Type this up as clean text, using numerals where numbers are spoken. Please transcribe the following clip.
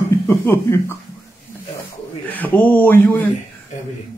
Oj, oj. Evo vidi.